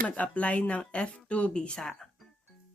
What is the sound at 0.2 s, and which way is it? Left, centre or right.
Speech, left.